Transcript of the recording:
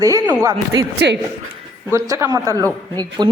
నువ్వు అంత ఇచ్చేయి గుచ్చకమ్మ తల్లు, నీకు పుణ్యం.